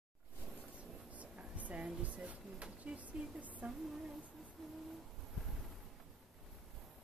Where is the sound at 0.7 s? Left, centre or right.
Right.